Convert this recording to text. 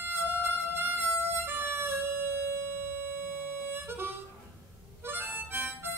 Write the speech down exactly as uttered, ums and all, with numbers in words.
(no speech)